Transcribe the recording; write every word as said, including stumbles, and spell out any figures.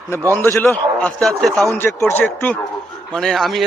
মানে বন্ধ ছিল, আস্তে আস্তে সাউন্ড চেক করছি একটু, মানে আমি।